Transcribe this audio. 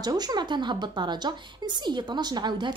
واش معناتها نهبط درجه؟ نسيي 12 نعاودها.